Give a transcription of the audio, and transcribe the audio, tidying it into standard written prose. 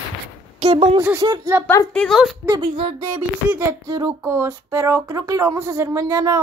Que vamos a hacer la parte 2 de videos de bici de trucos. Pero creo que lo vamos a hacer mañana.